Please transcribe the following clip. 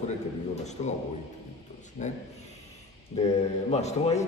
れてるような人が多いということですね。で、まあ人がいい。